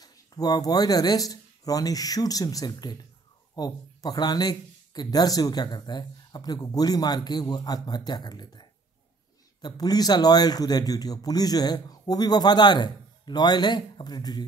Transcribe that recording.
To avoid arrest, Ronnie shoots himself dead. और पकड़ाने के डर से वो क्या करता है, अपने को गोली मार के वो आत्महत्या कर लेता है। The police are loyal to their duty. और पुलिस जो है वो भी वफादार है, लॉयल है अपनी ड्यूटी।